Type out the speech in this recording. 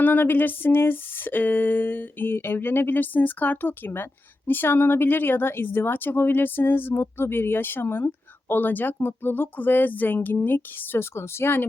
Nişanlanabilirsiniz, evlenebilirsiniz. Kartı okuyayım ben. Nişanlanabilir ya da izdivaç yapabilirsiniz. Mutlu bir yaşamın olacak. Mutluluk ve zenginlik söz konusu. Yani.